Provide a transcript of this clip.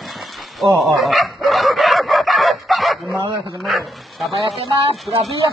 Oh, oh, oh. Kabaya te ma, rabi ya.